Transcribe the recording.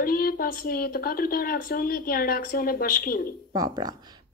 Pasi të katërta reaksionet janë reaksione bashkimi. Po, pra.